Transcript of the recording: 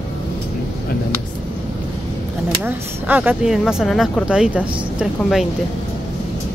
Ananás. Ananás. Ah, acá tienen más ananás cortaditas, 3,20.